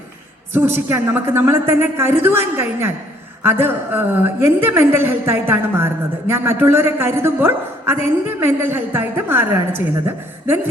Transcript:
സൂക്ഷിക്കാൻ, നമുക്ക് നമ്മളെ തന്നെ കരുതുവാൻ കഴിഞ്ഞാൽ അത് എന്റെ മെന്റൽ ഹെൽത്തായിട്ടാണ് മാറുന്നത്. ഞാൻ മറ്റുള്ളവരെ കരുതുമ്പോൾ അത് എന്റെ മെന്റൽ ഹെൽത്തായിട്ട് മാറുകയാണ് ചെയ്യുന്നത്. Then.